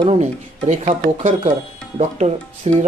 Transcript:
Sonawane, Rekha Pokharkar, doctor Shri.